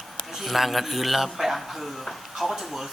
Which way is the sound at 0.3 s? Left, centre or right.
Centre.